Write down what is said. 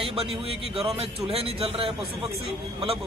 बनी हुई है कि घरों में चूल्हे नहीं जल रहे हैं, पशु पक्षी मतलब।